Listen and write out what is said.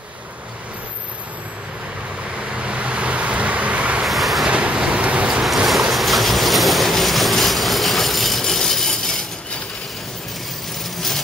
(no speech)